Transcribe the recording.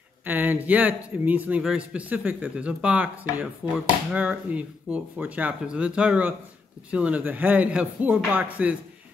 And yet, it means something very specific, that there's a box, and you have four chapters of the Torah. The tefillin of the head have four boxes.